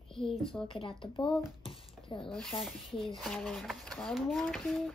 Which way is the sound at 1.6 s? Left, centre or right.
Centre.